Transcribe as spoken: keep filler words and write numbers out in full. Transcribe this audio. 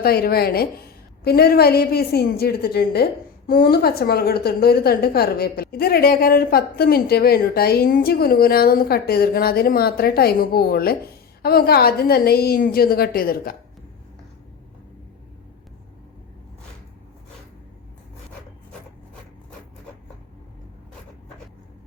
തൈര് വേണേ. പിന്നെ ഒരു വലിയ പീസ് ഇഞ്ചി എടുത്തിട്ടുണ്ട്, മൂന്ന് പച്ചമുളക് എടുത്തിട്ടുണ്ട്, ഒരു തണ്ട് കറിവേപ്പില. ഇത് റെഡിയാക്കാൻ ഒരു പത്ത് മിനിറ്റ് വേണ്ടു കേട്ടോ. ഇഞ്ചി കുനുകുനാന്നൊന്ന് കട്ട് ചെയ്തെടുക്കണം, അതിന് മാത്രമേ ടൈം പോവുള്ളൂ. അപ്പോൾ നമുക്ക് ആദ്യം തന്നെ ഈ ഇഞ്ചി ഒന്ന് കട്ട് ചെയ്തെടുക്കാം.